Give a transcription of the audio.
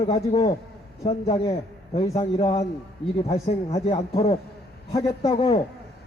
가지고 현장에 더 이상 이러한 일이 발생하지 않도록 하겠다고.